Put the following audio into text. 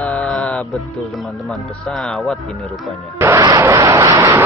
Betul teman-teman, pesawat ini rupanya.